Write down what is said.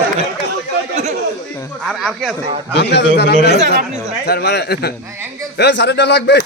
আর কি আছে? দুঃখিত, হলো না। স্যার মানে স্যার এটা লাগবে।